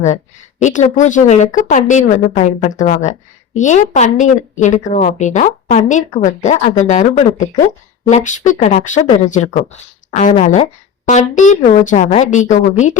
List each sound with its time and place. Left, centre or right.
0.6 s a woman's voice: left